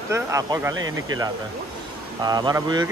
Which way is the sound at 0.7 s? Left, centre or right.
Right.